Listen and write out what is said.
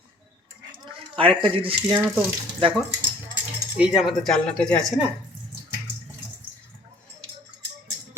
আর একটা জিনিস কি জানো তো, দেখো এই যে আমাদের জানলাটা যে আছে না,